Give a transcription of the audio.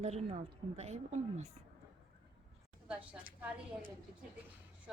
Altında ev olmaz. Arkadaşlar, tarihi yerleri bitirdik. Şu